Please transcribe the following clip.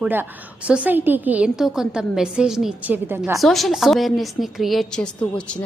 కూడా సొసైటీకి ఎంతో కొంత మెసేజ్ ని ఇచ్చే విధంగా సోషల్ అవేర్నెస్ ని క్రియేట్ చేస్తూ వచ్చిన.